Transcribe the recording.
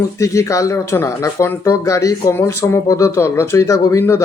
মুক্তি কি কার রচনা? না কণ্টক গাড়ি কমল সম পদতল, রচয়িতা গোবিন্দ।